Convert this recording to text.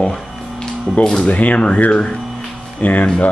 We'll go over to the hammer here and